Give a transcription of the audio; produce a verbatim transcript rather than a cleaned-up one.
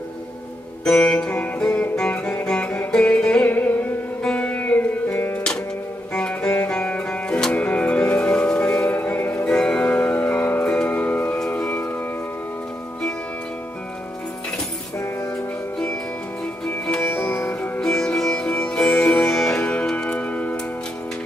(no speech)